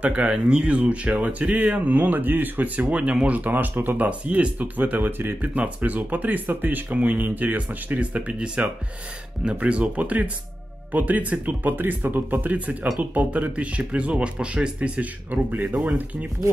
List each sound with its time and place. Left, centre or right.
0.0 s speech: centre